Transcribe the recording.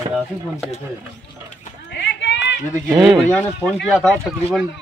Phone किए थे। ये देखिए भैया ने फोन किया था तकरीबन।